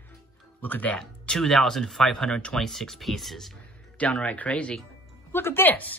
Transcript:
Look at that, 2,526 pieces. Downright crazy. Look at this.